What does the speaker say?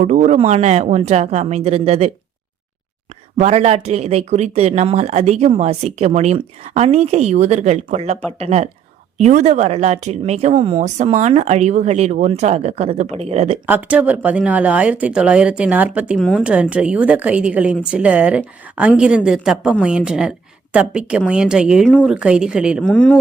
கொடூரமான ஒன்றாக அமைந்திருந்தது. வரலாற்றில் இதை குறித்து நம்மால் அதிகம் வாசிக்க முடியும். அநேக யூதர்கள் கொல்லப்பட்டனர். யூத வரலாற்றில் மிகவும் மோசமான அழிவுகளில் ஒன்றாக கருதப்படுகிறது. அக்டோபர் 14, 1943 அன்று யூத கைதிகளின் சிலர் அங்கிருந்து தப்ப முயன்றனர். தப்பிக்க முயன்ற 700 கைதிகளில் 300